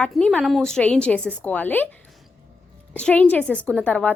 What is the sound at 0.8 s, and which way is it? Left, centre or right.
A woman's voice, left.